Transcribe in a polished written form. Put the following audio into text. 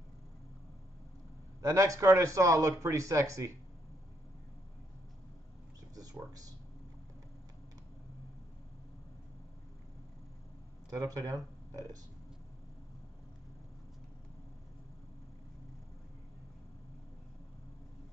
That next card I saw looked pretty sexy. See if this works. Is that upside down? That is.